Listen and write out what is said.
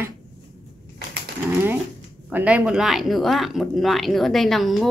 Đấy. Còn đây một loại nữa, đây là ngô.